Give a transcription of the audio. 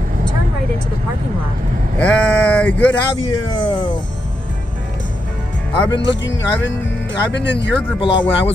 Turn right into the parking lot. Hey, good have you. I've been in your group a lot when I was